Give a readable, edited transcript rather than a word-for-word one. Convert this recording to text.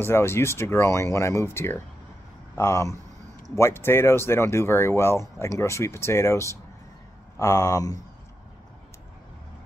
That I was used to growing when I moved here. White potatoes, they don't do very well. I can grow sweet potatoes.